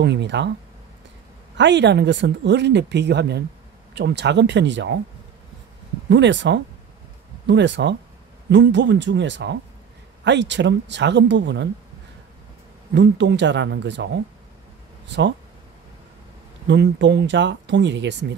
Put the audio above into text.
동입니다. 아이라는 것은 어른에 비교하면 좀 작은 편이죠. 눈에서 눈 부분 중에서 아이처럼 작은 부분은 눈동자라는 거죠. 그래서 눈동자 동이 되겠습니다.